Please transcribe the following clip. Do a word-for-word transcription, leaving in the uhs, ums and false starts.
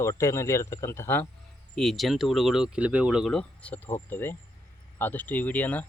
ಹೊಟ್ಟೆಯಲ್ಲಿ ಇರತಕ್ಕಂತಹ ಈ ಜಂತು ಹುಳುಗಳು, ಕಿಲುಬೆ ಹುಳುಗಳು ಸತ್ತು ಹೋಗ್ತವೆ. ಆದಷ್ಟು ಈ ವಿಡಿಯೋನ.